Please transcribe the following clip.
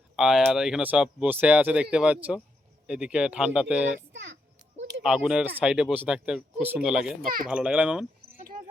আর এখানে সব বসে আছে দেখতে পাচ্ছ। এদিকে ঠান্ডাতে আগুনের সাইডে বসে থাকতে খুব সুন্দর লাগে বা খুব ভালো লাগে মামন।